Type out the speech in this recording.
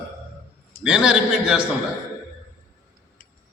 నేనే రిపీట్ చేస్తుంటా.